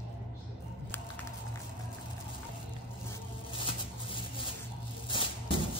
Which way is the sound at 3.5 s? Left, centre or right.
Centre.